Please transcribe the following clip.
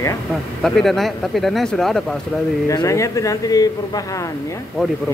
Ya. Nah, tapi dananya sudah ada, Pak, sudah di. Dananya itu nanti di perubahan ya. Oh, di perubahan.